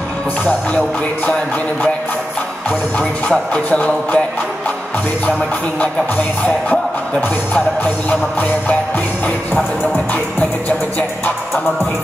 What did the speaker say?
What's up, little bitch? I invented racks. Where the Brinks truck, bitch, I load that. Bitch, I'm a king like I play sack. The bitch try to play me, I'm a player back. Bitch, hopping on my dick like a jumping jack. I'm a pay.